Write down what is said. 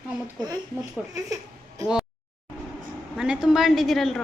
ಹಾಂ, ಮುತ್ಕೊಡು ಮುತ್ಕೊಡು. ಓ, ಮನೆ ತುಂಬ ಅಂಡಿದ್ದೀರಲ್ರೋ.